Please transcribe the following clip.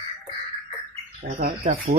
Saya cabut.